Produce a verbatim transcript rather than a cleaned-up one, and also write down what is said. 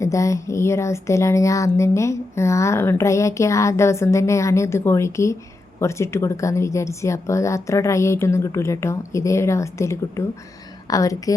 ഇതാ ഈ ഒരു അവസ്ഥയിലാണ് ഞാൻ അന്ന് തന്നെ ആ ഡ്രൈ ആക്കിയ ആ ദിവസം തന്നെ ഞാനിത് കോഴിക്ക് കുറച്ചിട്ട് കൊടുക്കാമെന്ന് വിചാരിച്ച്. അപ്പോൾ അത് അത്ര ഡ്രൈ ആയിട്ടൊന്നും കിട്ടില്ല കേട്ടോ, ഇതേ ഒരു അവസ്ഥയിൽ കിട്ടും അവർക്ക്.